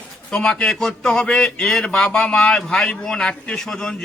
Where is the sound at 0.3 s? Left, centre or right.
Centre.